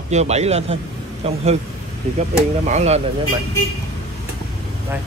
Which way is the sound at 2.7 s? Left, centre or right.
Right.